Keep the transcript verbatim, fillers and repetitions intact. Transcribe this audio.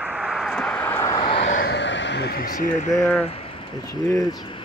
And if you see her there, there she is.